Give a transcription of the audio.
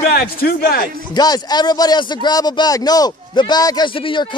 Bags, two bags. Guys, everybody has to grab a bag. No, the bag has to be your